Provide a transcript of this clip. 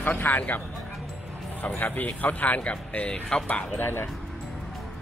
เขาทานกับ ขอบคุณครับพี่เขาทานกับข้าวเปล่าก็ได้นะ